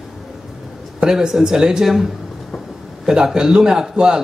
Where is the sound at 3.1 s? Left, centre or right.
Centre.